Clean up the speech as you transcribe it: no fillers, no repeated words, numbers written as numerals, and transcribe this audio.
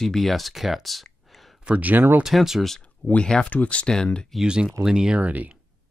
CBS kets. For general tensors, we have to extend using linearity.